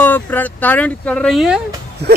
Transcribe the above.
प्रताड़ित कर रही हैं।